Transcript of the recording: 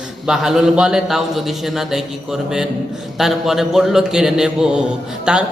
বাহলুল বলে, তাও যদি সে না দেয় কি করবেন? তারপরে বলল, কেড়ে নেব। তার।